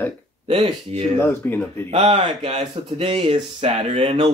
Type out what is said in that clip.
There she is. She loves being in a video. All right, guys. So today is Saturday. I know